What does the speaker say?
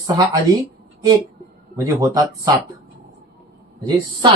6 अधिक 1 म्हणजे होतात 7, म्हणजे 7.